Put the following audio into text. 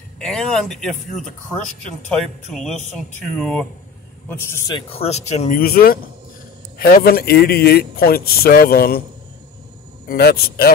And if you're the Christian type to listen to, let's just say Christian music, Heaven 88.7, and that's